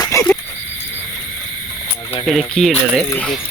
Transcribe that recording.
এটা কি এটা রে?